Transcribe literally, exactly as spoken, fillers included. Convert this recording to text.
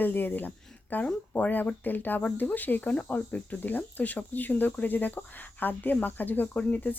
দিয়ে দিলাম, কারণ পরে আবার তেলটা আবার দেবো, সেই কারণে অল্প একটু দিলাম। তো সব কিছু সুন্দর করে যে দেখো হাত দিয়ে মাখাঝোখা করে নিতেছি।